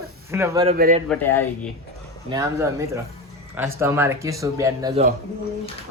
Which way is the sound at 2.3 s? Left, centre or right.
Centre.